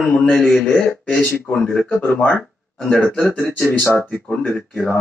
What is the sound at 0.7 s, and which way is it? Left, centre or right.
Speech, centre.